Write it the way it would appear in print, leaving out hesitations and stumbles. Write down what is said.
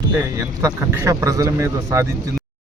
అంటే ఎంత కక్ష ప్రజల మీద సాధించింది.